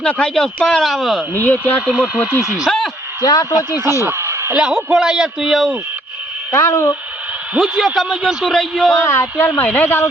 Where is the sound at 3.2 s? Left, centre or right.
Left.